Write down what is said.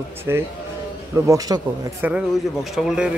হচ্ছে বক্সটা কো এক্সারের ওই যে বক্সটা উল্টে।